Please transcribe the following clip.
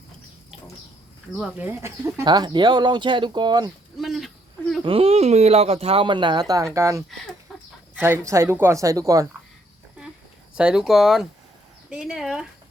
ลวกเลยนะ ฮะเดี๋ยวลองแช่ดูก่อน มัน มือเรากับเท้ามันหนาต่างกัน ใส่ดูก่อนใส่ดูก่อน ใส่ดูก่อน ดีเนอะ